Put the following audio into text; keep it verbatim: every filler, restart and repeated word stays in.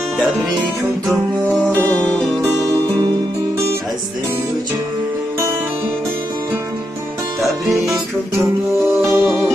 تبریکم تو از دل و جان، تبریکم تو.